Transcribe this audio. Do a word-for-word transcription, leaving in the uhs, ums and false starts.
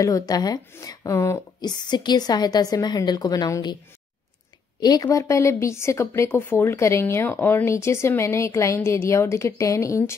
होता है, इसकी सहायता से मैं हैंडल को बनाऊंगी। एक बार पहले बीच से कपड़े को फोल्ड करेंगे और नीचे से मैंने एक लाइन दे दिया और देखिए टेन इंच।